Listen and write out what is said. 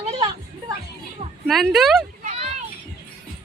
Nandu.